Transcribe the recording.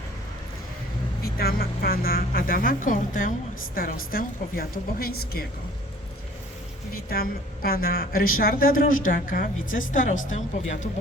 Witam pana Adama Kortę, starostę powiatu bocheńskiego. Witam pana Ryszarda Drożdżaka, wicestarostę powiatu